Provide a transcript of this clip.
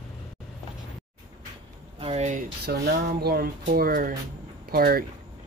Alright, so now I'm going to pour part.